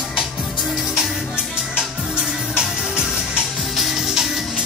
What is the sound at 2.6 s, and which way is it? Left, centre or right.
Music, centre.